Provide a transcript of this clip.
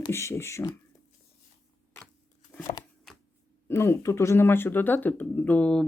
І ще що. Ну, тут уже нема що додати до.